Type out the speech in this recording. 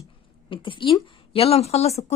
متفقين؟ يلا نخلص القوس.